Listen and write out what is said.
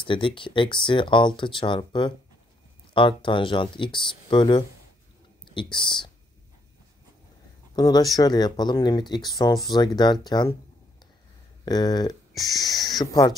Dedik. Eksi 6 çarpı arktanjant x bölü x. Bunu da şöyle yapalım. Limit x sonsuza giderken şu parça.